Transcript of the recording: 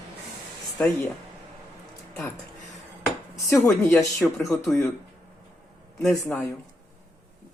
Стає. Так. Сьогодні я що приготую, не знаю.